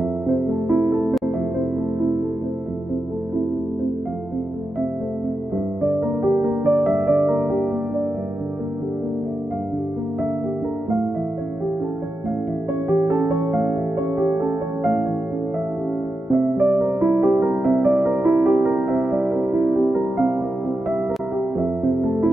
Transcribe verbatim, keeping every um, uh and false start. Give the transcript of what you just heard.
(no speech)